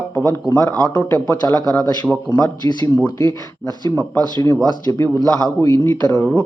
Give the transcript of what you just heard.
Pavan Kumar, auto tempo ಚಾಲಕರಾದ Shivakumar, GC ಮೂರ್ತಿ, ನರಸಿಂಹಪ್ಪ, ಶ್ರೀನಿವಾಸ್, ಜಬೀವುಲ್ಲಾ ಹಾಗೂ ಇನ್ನಿತರರು.